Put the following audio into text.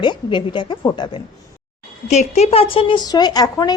গ্রেভিটাকে ফোটাবেন। দেখতেই পাচ্ছেন নিশ্চয়ই এখন এই